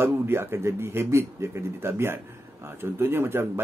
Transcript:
Baru dia akan jadi habit, dia akan jadi tabiat. Contohnya macam.